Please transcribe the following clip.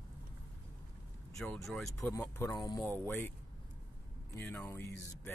Joe Joyce put on more weight. You know, he's